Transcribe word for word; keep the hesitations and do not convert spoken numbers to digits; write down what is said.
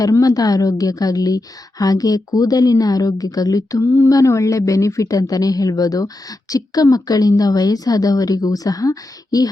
ಚರ್ಮದ ಆರೋಗ್ಯಕ್ಕಾಗಲಿ ಹಾಗೆ ಕೂದಲಿನ ಆರೋಗ್ಯಕ್ಕಾಗಲಿ ತುಂಬಾ ಒಳ್ಳೆ ಬೆನಿಫಿಟ್ ಅಂತಲೇ ಹೇಳ್ಬೋದು. ಚಿಕ್ಕ ಮಕ್ಕಳಿಂದ ವಯಸ್ಸಾದವರಿಗೂ ಸಹ ಈ.